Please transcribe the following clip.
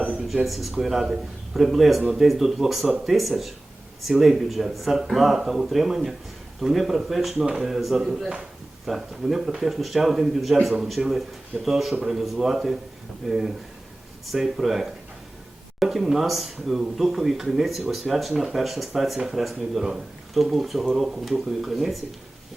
Бюджет сільської ради приблизно десь до 200 тисяч, цілий бюджет, зарплата, утримання, то вони практично ще один бюджет залучили для того, щоб реалізувати цей проект. Потім у нас в Духовій Криниці освячена перша стація Хресної дороги. Хто був цього року в Духовій Криниці,